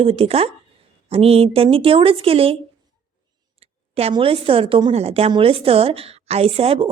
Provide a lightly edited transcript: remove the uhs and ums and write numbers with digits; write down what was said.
होते का? आणि त्यांनी तेवढंच केले. त्यामुळेच तर, तो म्हणाला, त्यामुळेच तर आईसाहेब.